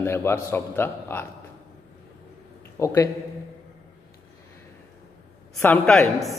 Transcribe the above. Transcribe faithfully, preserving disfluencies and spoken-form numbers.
Neighbors of the earth. Okay. Sometimes.